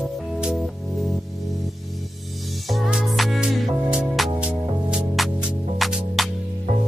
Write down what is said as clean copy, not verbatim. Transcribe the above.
(no speech)